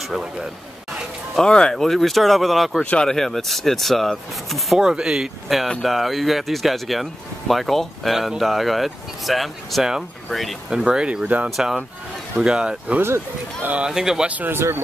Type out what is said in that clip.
Really good. All right, well, we start off with an awkward shot of him. It's 4 of 8, and you got these guys again, Michael, and go ahead. Sam. Sam. And Brady. And Brady. We're downtown. We got, who is it? I think the Western Reserve.